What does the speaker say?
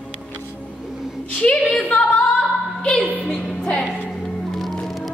Kimi zaman İzmit'te.